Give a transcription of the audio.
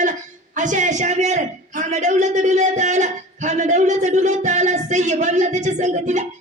आला. अशा या शामियानात खाना डौलत डुलत आला, खाना डौलत डुलत आला, सय्य बनला त्याच्या संगतीला.